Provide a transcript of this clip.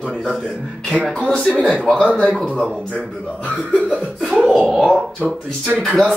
当に。だって結婚してみないと分かんないことだもん、全部が。そう？ちょっと一緒に暮ら